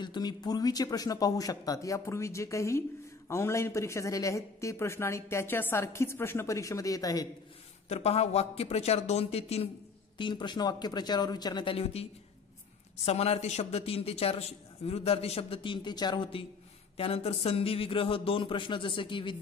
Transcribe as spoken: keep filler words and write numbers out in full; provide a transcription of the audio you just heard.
तुम्ही पूर्वीचे प्रश्न पाहू शकतात. यापूर्वी जे काही ऑनलाईन परीक्षा झालेल्या आहेत ते प्रश्न आणि त्याच्यासारखीच प्रश्न परीक्षेमध्ये येत आहेत. तर पहा, वाक्यप्रचार दोन ते तीन तीन प्रश्न वाक्यप्रचारावर विचारण्यात आली होती. समानार्थी शब्द तीन ते चार, विरुद्धार्थी शब्द तीन ते चार होती. त्यानंतर संधी विग्रह दोन प्रश्न, जसं की.